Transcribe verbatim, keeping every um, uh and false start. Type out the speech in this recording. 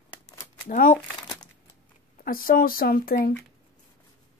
No. I saw something.